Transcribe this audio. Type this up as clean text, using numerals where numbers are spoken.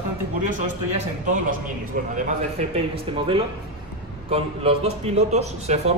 Bastante curioso, esto ya es en todos los Minis. Bueno, además de GP en este modelo, con los dos pilotos se forma